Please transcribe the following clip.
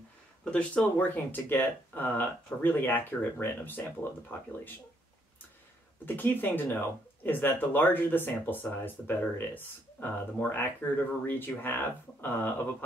But they're still working to get a really accurate random sample of the population. But the key thing to know is that the larger the sample size, the better it is. The more accurate of a read you have of a